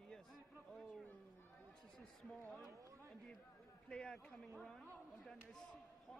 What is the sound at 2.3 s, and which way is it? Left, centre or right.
Speech, centre.